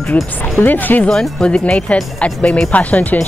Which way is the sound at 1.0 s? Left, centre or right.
Centre.